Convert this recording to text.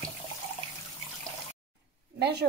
Measure